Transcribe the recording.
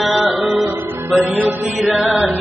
आओ परियों की रानी।